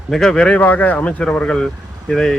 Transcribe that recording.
மிக விரைவாக அமைச்சர் அவர்கள் இதை